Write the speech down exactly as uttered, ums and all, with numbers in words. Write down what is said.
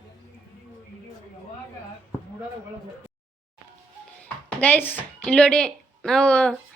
Guys, ಇಲ್ಲಿ ನೋಡಿ ನಾವು.